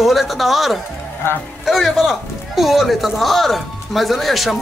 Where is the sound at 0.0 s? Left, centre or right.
Centre.